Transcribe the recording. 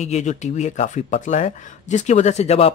ये जो टीवी है काफ़ी पतला है, जिसकी वजह से जब आप